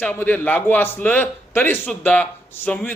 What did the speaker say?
देशामध्ये लागू असलं तरी सुद्धा संविधान.